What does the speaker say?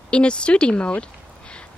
In a study mode,